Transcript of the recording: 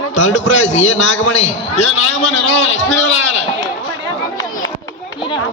Third prize A Nagamani. A Nagamani రావాలి, స్పీడ్గా రావాలి.